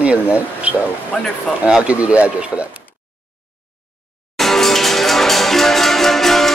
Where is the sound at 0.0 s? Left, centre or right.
Right.